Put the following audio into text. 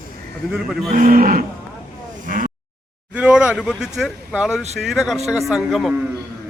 അതിന്റെ ഒരു പരിപാടി. ഇതിനോടനുബന്ധിച്ച് നാളെ ഒരു ക്ഷീര കർഷക സംഗമം.